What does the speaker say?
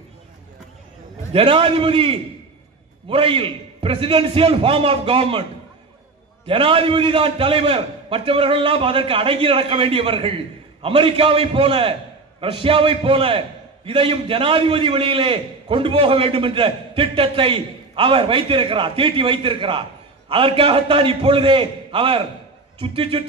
ஜனாதிபதி முறையில், presidential form of government, ஜனாதிபதி தான் தலைவர், மற்றவர்கள் எல்லாம் அதற்கு அடங்கி நடக்க வேண்டியவர்கள். அமெரிக்காவை போல, ரஷ்யாவை போல இதையும் ஜனாதிபதி வழியிலே கொண்டு போக வேண்டும் என்ற திட்டத்தை அவர் வைத்திருக்கிறார், தீட்டி வைத்திருக்கிறார். அதற்காகத்தான் இப்பொழுதே அவர் சுற்றி சுற்றி.